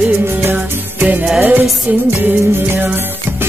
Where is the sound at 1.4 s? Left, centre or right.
Right.